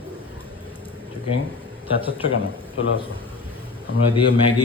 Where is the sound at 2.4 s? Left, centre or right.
Left.